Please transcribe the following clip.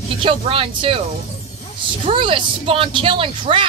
He killed Brine too. Screw this spawn killing crap!